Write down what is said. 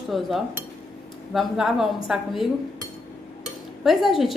Gostoso, ó. Vamos lá, vamos almoçar comigo? Pois é, gente.